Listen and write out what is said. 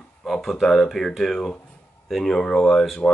I'll put that up here too. Then you'll realize why.